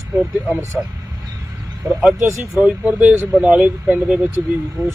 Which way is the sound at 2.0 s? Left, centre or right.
Centre.